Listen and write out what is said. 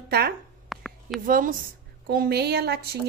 Tá? E vamos com meia latinha.